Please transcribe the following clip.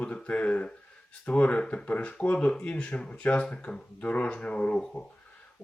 Будете створювати перешкоду іншим учасникам дорожнього руху.